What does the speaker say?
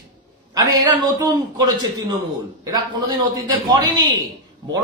আরে এরা নতুন করেছে তৃণমূল, এরা কোনোদিন অতীতে করেনি। বড়।